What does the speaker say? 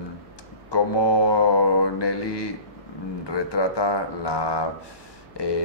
Cómo Nelly retrata la